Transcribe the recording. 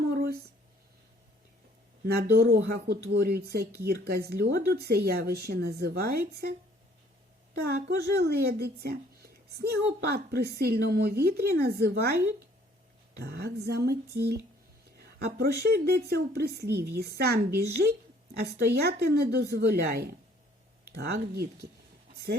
Мороз. На дорогах утворюється кірка з льоду, це явище називається так, ожеледиця. Снігопад при сильному вітрі називають так, заметіль. А про що йдеться у прислів'ї? Сам біжить, а стояти не дозволяє. Так, дітки, це